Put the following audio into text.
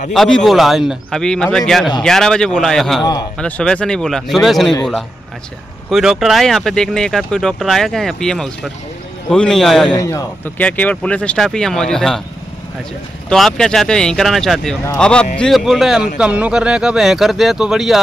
अभी बोला इनने। अभी मतलब 11 बजे बोला है। हाँ। मतलब सुबह से नहीं बोला? सुबह से नहीं बोला। अच्छा, कोई डॉक्टर आए यहाँ पे देखने? एक आध कोई डॉक्टर आया क्या यहाँ पीएम हाउस पर? कोई नहीं आया है। तो क्या केवल पुलिस स्टाफ ही यहाँ मौजूद है? हाँ। अच्छा, तो आप क्या चाहते हो, यहीं कराना चाहते हो? अब आप जी बोल रहे हैं, हम तो हम नो कर रहे हैं, कब यहीं कर दे तो बढ़िया।